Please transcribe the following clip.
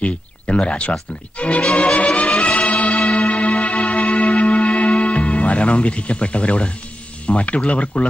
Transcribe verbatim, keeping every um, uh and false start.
എന്നൊരാശ്വാസത്തിന്. മരണം വിധിക്കപ്പെട്ടവരോട് മറ്റുള്ളവർക്കുള്ള